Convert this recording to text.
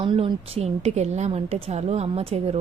టౌన్లోంచి ఇంటికి వెళ్ళామంటే చాలు అమ్మ చేతి.